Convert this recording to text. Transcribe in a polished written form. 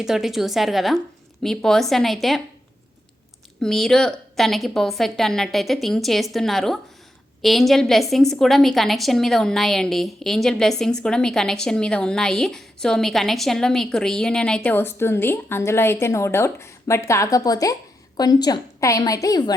తోటి చూశారు కదా, మీ పర్సన్ అయితే మీరు తనకి పర్ఫెక్ట్ అన్నట్టయితే థింక్ చేస్తున్నారు. ఏంజల్ బ్లెస్సింగ్స్ కూడా మీ కనెక్షన్ మీద ఉన్నాయండి. ఏంజల్ బ్లెస్సింగ్స్ కూడా మీ కనెక్షన్ మీద ఉన్నాయి. సో మీ కనెక్షన్లో మీకు రీయూనియన్ అయితే వస్తుంది, అందులో అయితే no doubt. But కాకపోతే కొంచెం టైం అయితే ఇవ్వండి.